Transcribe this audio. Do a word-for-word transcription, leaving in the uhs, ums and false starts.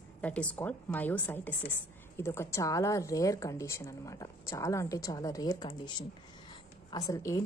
That is called myositis. ఇది ఒక చాలా రేర్ కండిషన్ అనమాట. చాలా అంటే చాలా రేర్ కండిషన్. అసలు ఏం